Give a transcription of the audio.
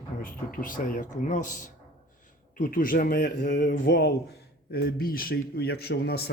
Ось тут усе як у нас. Тут уже ми вал більший, якщо у нас.